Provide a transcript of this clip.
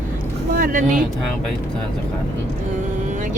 บ้านอันนี้ ทางไปทานสขัน อืม